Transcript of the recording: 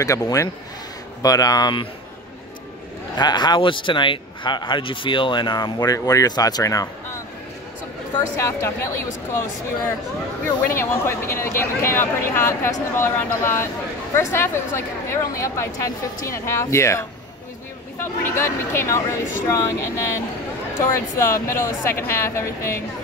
Pick up a win. But how was tonight? How did you feel? And what are your thoughts right now? So first half definitely was close. We were winning at one point at the beginning of the game. We came out pretty hot, passing the ball around a lot. First half, it was like they were only up by 10, 15 at half. Yeah. So we felt pretty good, and we came out really strong. And then towards the middle of the second half, everything